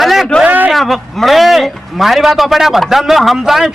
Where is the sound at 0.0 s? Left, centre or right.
Centre.